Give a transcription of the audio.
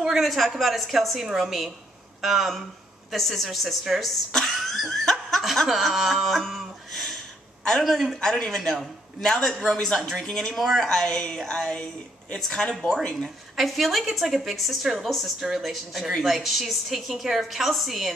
What we're going to talk about is Kelsey and Romee, the Scissor Sisters. I don't even know. Now that Romy's not drinking anymore, it's kind of boring. I feel like it's like a big sister, little sister relationship. Agreed. Like she's taking care of Kelsey.